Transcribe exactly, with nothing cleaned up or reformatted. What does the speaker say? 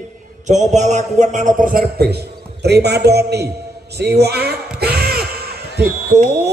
Coba lakukan manuver servis. Terima Doni. Siwo angkat. Diku.